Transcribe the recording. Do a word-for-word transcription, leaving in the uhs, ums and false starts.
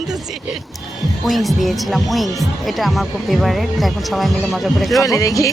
Wings দিয়েছিলাম, wings, এটা আমার খুব ফেভারিট। এখন সবাই মিলে মজা করে খাবো। দেখি।